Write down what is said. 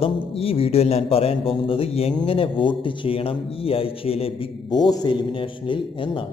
ഈ വീഡിയോയിൽ ഞാൻ പറയാൻ പോകുന്നത് എങ്ങനെ വോട്ട് ചെയ്യണം ഈ ആഴ്ചയിലെ ബിഗ് ബോസ് എലിമിനേഷനിൽ എന്നാണ്.